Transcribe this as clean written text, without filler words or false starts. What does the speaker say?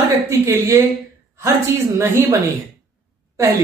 हर व्यक्ति के लिए हर चीज नहीं बनी है, पहली।